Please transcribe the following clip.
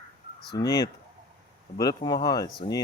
Суніта, бери помагай, Суніта.